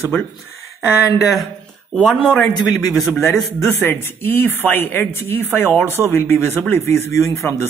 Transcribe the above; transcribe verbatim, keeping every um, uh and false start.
Visible. And uh, one more edge will be visible, that is this edge E five. Edge E five also will be visible if he is viewing from this.